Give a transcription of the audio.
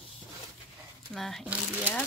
Nah, ini dia.